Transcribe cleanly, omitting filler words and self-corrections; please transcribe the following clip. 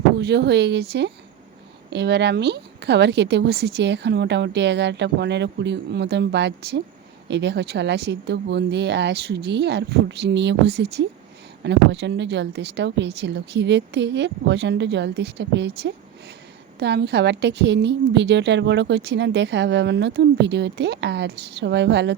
পুজো হয়ে গেছে, এবার আমি খাবার খেতে বসেছি। এখন মোটামুটি 11টা 15-20 মতন বাজছে। এই দেখো ছোলা সিদ্ধ, বোঁদে আর সুজি আর ফুটি নিয়ে বসেছি। মানে প্রচণ্ড জল তেষ্টাও পেয়েছিল, খিদের থেকে প্রচণ্ড জল তেষ্টা পেয়েছে। তো আমি খাবারটা খেয়ে নিই, ভিডিওটা আর বড় করছি না, দেখা হবে আমার নতুন ভিডিওতে। আর সবাই ভালো।